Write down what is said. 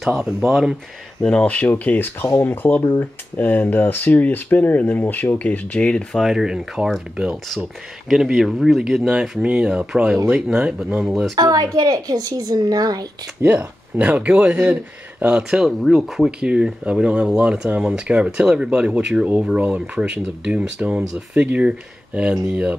Top and bottom. Then I'll showcase Column Clubber and Serious Spinner, and then we'll showcase Jaded Fighter and Carved Belt. So, going to be a really good night for me. Probably a late night, but nonetheless good. Oh, I get it, because he's a knight. Yeah. Now, go ahead, tell it real quick here. We don't have a lot of time on this card, but tell everybody what your overall impressions of Doomstones, the figure, and the